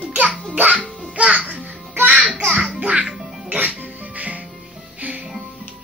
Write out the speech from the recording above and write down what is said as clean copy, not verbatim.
Ga, ga, ga, ga, ga, ga, ga.